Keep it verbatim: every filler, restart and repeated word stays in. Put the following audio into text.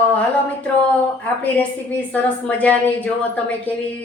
હાલો મિત્રો, આપણી રેસીપી સરસ મજાની, જુઓ તમે કેવી.